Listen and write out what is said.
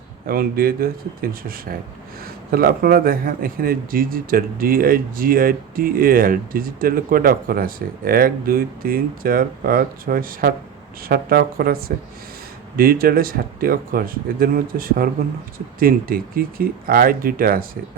এবং ডি দিয়ে হচ্ছে 360। তাহলে আপনারা দেখেন এখানে digital, DIGITAL, ডিজিটালে কয়টা অক্ষর আছে? 1, 2, 3, 4, 5, 6, 7, 7টা অক্ষর আছে। ডিজিটালে 7টি অক্ষর, এদের মধ্যে স্বরবর্ণ হচ্ছে 3টি। কি কি? আই দুইটা আছে।